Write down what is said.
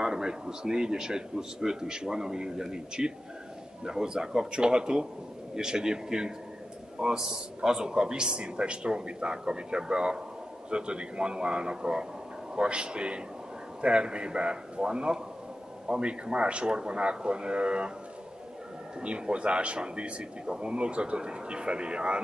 1 plusz 4 és 1 plusz 5 is van, ami ugye nincs itt, de hozzá kapcsolható, és egyébként azok a vízszintes trombiták, amik ebbe az ötödik manuálnak a kastély tervébe vannak, amik más orgonákon impozánsan díszítik a homlokzatot, így kifelé állnak.